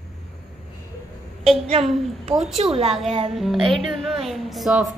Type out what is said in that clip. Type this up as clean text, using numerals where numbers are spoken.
એકદમ પોચું લાગે એમ, એડું ન એમ. સોફ્ટ.